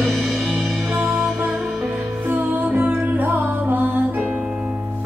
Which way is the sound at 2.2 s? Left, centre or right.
Right.